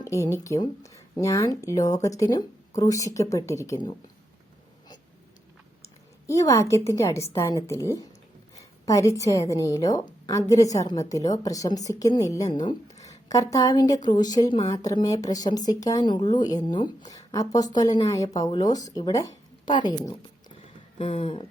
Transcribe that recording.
എനിക്കും ഞാൻ ലോകത്തിനും ക്രൂശിക്കപ്പെട്ടിരിക്കുന്നു. ഈ വാക്യത്തിന്റെ അടിസ്ഥാനത്തിൽ പരിച്ഛേദനയിലോ അഗ്രചർമ്മത്തിലോ പ്രശംസിക്കുന്നില്ലെന്നും കർത്താവിന്റെ ക്രൂശിൽ മാത്രമേ പ്രശംസിക്കാനുള്ളൂ എന്നും അപ്പോസ്തലനായ പൗലോസ് ഇവിടെ പറയുന്നു.